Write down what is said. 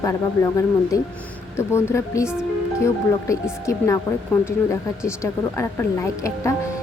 পারবা ব্লগের মধ্যেই। তো বন্ধুরা, প্লিজ কেউ ব্লগটা স্কিপ না করে কন্টিনিউ দেখার চেষ্টা করো, আর একটা লাইক একটা।